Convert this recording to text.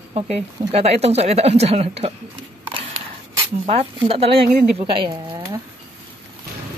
Oke, nggak tak hitung soalnya tak jalan dok. 4, enggak tahu yang ini dibuka ya.